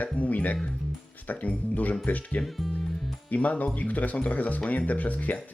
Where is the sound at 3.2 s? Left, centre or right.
Left.